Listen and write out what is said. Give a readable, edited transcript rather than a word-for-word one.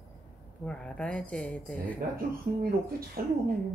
뭘 알아야지, 애들. 애가 아주 흥미롭게 잘 노는구만.